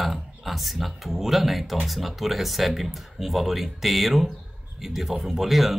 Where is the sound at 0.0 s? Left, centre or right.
Centre.